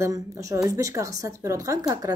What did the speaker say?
Ошо өзбечка кыз сатып берип аткан как раз.